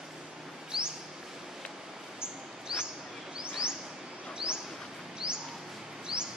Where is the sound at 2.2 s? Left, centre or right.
Right.